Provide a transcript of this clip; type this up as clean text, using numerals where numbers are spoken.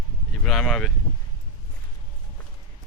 İbrahim abi.